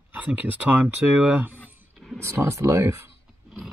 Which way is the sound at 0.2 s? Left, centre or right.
Right.